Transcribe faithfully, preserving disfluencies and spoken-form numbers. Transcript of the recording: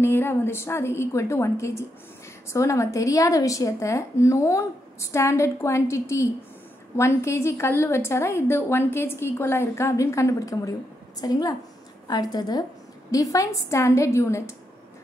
நேராக வந்துச்சுன்னா அது equal to one K G. So நம்ம தெரியாத விஷயத்த known standard quantity one K G கல் வச்சாதான் இது ஒன் கேஜிக்கு ஈக்குவலாக இருக்கா அப்படின்னு கண்டுபிடிக்க முடியும். சரிங்களா? அடுத்தது define standard unit.